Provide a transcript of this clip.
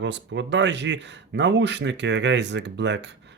Розпродажі навушники Razer Black.